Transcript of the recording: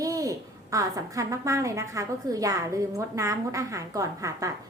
ที่สำคัญมาก ๆ เลยนะคะ ก็คืออย่าลืมงดน้ำงดอาหารก่อนผ่าตัด